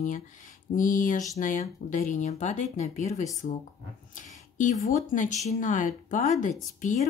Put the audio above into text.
Нежная. Ударение падает на первый слог. И вот начинают падать первые.